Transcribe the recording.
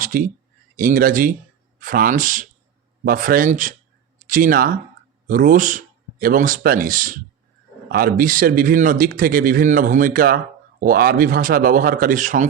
5টি: ইংরাজি, ফ্রান্স বা ফ্রেঞ্চ, চীনা, রুশ এবং স্প্যানিশ। আর বিশ্বের বিভিন্ন দিক থেকে বিভিন্ন ভূমিকা ও আরবি ভাষা ব্যবহারকারীর সংখ্যা।